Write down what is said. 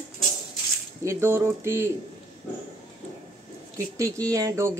ये दो रोटी किट्टी की है, डॉगी।